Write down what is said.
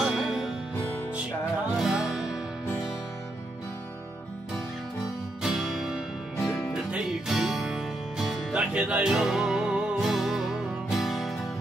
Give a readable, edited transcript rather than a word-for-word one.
力出ていくだけだよ。